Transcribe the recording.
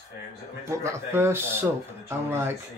But that first sup, I'm like,